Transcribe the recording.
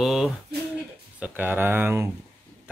Sekarang.